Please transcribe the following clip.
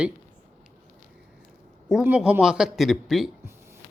உள்முகமாக திருப்பி.